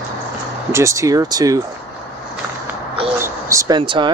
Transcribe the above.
I'm just here to spend time.